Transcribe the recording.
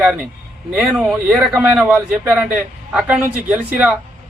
గారిని నేను ఏ రకమైన వాళ్ళు చెప్పారంటే అక్కడి నుంచి గెలిచిరా.